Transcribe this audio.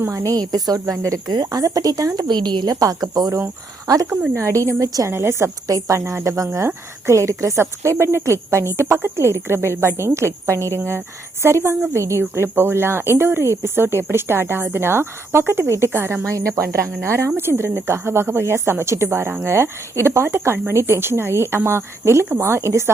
Episode வந்திருக்கு. அதை பற்றி தான் இந்த வீடியோவில் பார்க்க போகிறோம். அதுக்கு முன்னாடி நம்ம சேனலை சப்ஸ்கிரைப் பண்ணாதவங்க கீழே இருக்கிற சப்ஸ்கிரைப் பட்டனை கிளிக் பண்ணிட்டு பக்கத்தில் இருக்கிற பெல் பட்டனையும் கிளிக் பண்ணிடுங்க. சரி வாங்க வீடியோக்குள்ளே போகலாம். இந்த ஒரு எபிசோட் எப்படி ஸ்டார்ட் ஆகுதுன்னா, பக்கத்து வீட்டுக்காரம்மா என்ன பண்ணுறாங்கன்னா ராமச்சந்திரனுக்காக வகை வகையாக சமைச்சிட்டு வராங்க. இதை பார்த்து கண்மணி டென்ஷன் ஆகி, அம்மா நில்லுங்கம்மா, இந்த